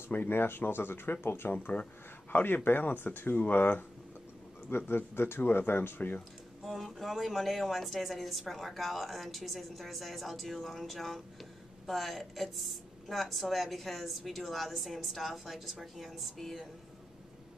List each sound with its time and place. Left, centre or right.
0.1 s speech: left
1.5 s speech: left
2.3 s speech: left
3.0 s speech: left
3.3 s speech: left
4.6 s speech: left
5.9 s speech: left
6.6 s speech: centre